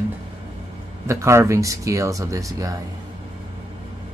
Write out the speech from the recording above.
The carving skills of this guy.